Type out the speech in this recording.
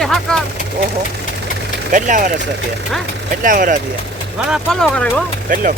હાકર. ઓહો, કેટલા વર્ષ થયા? હે? કેટલા વર્ષ થયા? મારા પલ્લો કરે હો. કેટલો?